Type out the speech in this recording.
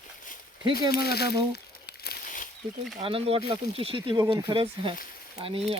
ठीक आहे मग आता भाऊ. ठीक आहे, आनंद वाटला तुमची शेती बघून खरंच आणि.